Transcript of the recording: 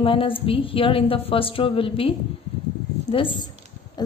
Minus B. Here in the first row will be this.